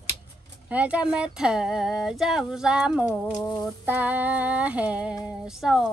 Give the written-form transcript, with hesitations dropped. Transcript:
He cha me thơ ja u za mo ta he so.